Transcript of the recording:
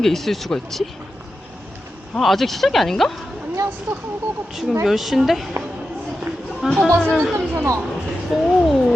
게 있을 수가 있지? 아, 아직 시작이 아닌가? 아니야, 시작한 거 같은데. 지금 10시인데? 어, 맛있는 냄새 나. 오.